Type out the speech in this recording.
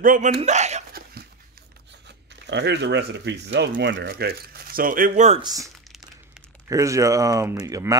Broke my nail. All right, here's the rest of the pieces. I was wondering. Okay, so it works. Here's your mount.